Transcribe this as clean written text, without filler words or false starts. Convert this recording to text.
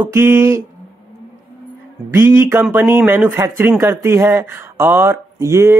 कि BE company manufacturing करती है और ये।